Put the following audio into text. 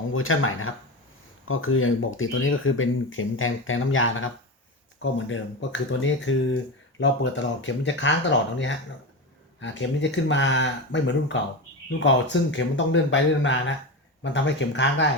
เวอร์ชันใหม่นะครับ ก็คืออย่างปกติตัวนี้ก็คือเป็นเข็มแทงน้ำยานะครับ ก็เหมือนเดิมก็คือตัวนี้คือเราเปิดตลอดเข็มมันจะค้างตลอดตรงนี้ฮะ เข็มนี้จะขึ้นมาไม่เหมือนรุ่นเก่า รุ่นเก่าซึ่งเข็มมันต้องเลื่อนไปเลื่อนมานะมันทำให้เข็มค้างได้